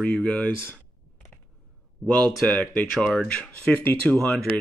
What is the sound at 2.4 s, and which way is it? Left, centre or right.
Speech, left.